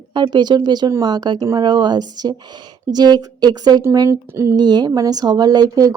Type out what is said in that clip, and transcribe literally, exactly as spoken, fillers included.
আর পেছন পেছন মা কাকিমারাও আসছে, যে এক্সাইটমেন্ট নিয়ে, মানে সবার লাইফে।